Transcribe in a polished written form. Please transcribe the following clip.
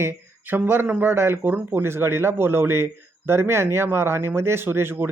100 number dial करून police गाडीला बोलावले. दरम्यान या मारहाणीमध्ये सुरेश.